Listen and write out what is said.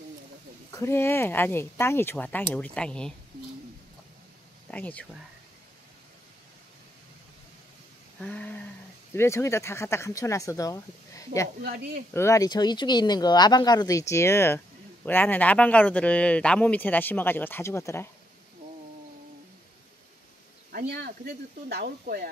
그래. 아니, 땅이 좋아. 땅이, 우리 땅이. 땅이 좋아. 아, 왜 저기다 다 갖다 감춰놨어, 너? 뭐, 야, 으아리? 으아리 저 이쪽에 있는 거 아방가르도 있지. 나는 아방가르들을 나무 밑에다 심어가지고 다 죽었더라. 아니야, 그래도 또 나올 거야.